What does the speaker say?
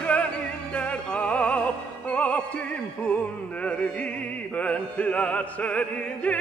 In der Au, auf dem wunderlieben Platze in